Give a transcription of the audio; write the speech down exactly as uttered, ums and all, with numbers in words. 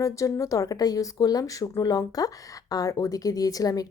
জন্য তড়কাটা ইউজ করলাম শুকনো লঙ্কা, আর ওদিকে দিয়েছিলাম।